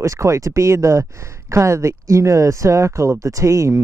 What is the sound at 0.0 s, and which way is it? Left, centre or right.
Speech, right.